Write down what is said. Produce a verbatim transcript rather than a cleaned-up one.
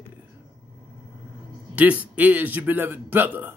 This is your beloved brother,